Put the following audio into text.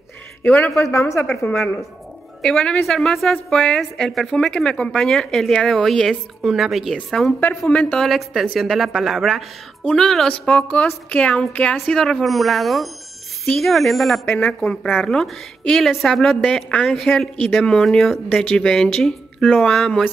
Y bueno, pues vamos a perfumarnos. Y bueno, mis hermosas, pues el perfume que me acompaña el día de hoy es una belleza, un perfume en toda la extensión de la palabra, uno de los pocos que aunque ha sido reformulado, sigue valiendo la pena comprarlo. Y les hablo de Ángel y Demonio de Givenchy. Lo amo.